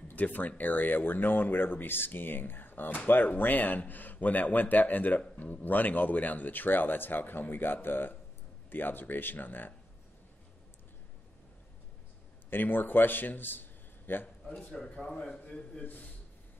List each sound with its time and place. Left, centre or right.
0.1 s speech: left
12.4 s a man's voice: left
14.7 s speech: centre
15.1 s a man's voice: left
15.8 s speech: left